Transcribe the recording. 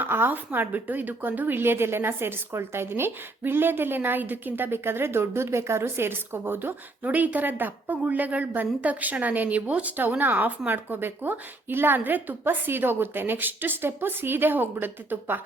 Of ಮಾಡಿಬಿಟ್ಟು ಇದಕ್ಕೊಂದು ವೀಳ್ಯದೆಲೆನ ಸೇರಿಸ್ಕೊಳ್ತಾ ಇದ್ದೀನಿ. ವೀಳ್ಯದೆಲೆನ ಇದಕ್ಕಿಂತ ಬೇಕಾದರೆ ದೊಡ್ಡದು ಬೇಕಾದ್ರೂ ಸೇರಿಸ್ಕೋಬಹುದು. ನೋಡಿ, ಈ ಥರ ದಪ್ಪ ಗುಳ್ಳೆಗಳು ಬಂದ ತಕ್ಷಣನೇ ನೀವು ಸ್ಟವ್ನ ಆಫ್ ಮಾಡ್ಕೋಬೇಕು. ಇಲ್ಲ ಅಂದರೆ ತುಪ್ಪ ಸೀದೋಗುತ್ತೆ. ನೆಕ್ಸ್ಟ್ ಸ್ಟೆಪ್ಪು ಸೀದೆ ಹೋಗ್ಬಿಡುತ್ತೆ ತುಪ್ಪ.